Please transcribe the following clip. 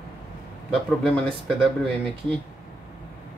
Dá problema nesse PWM aqui.